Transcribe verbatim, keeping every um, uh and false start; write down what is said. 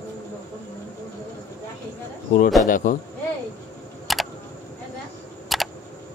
পুরোটা দেখো।